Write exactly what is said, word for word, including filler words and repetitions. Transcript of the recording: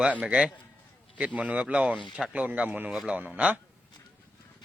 មកគេគិតមនុស្សប្លនឆាក់ខ្លួនក៏មនុស្សប្លនណា។